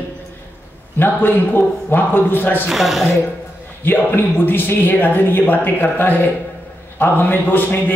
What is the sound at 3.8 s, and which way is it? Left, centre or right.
Speech, left.